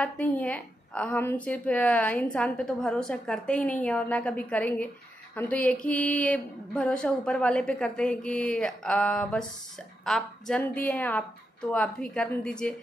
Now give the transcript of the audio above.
बात नहीं है, हम सिर्फ इंसान पे तो भरोसा करते ही नहीं है और ना कभी करेंगे। हम तो एक ही ये भरोसा ऊपर वाले पे करते हैं कि बस आप जन्म दिए हैं, आप तो आप भी कर्म दीजिए।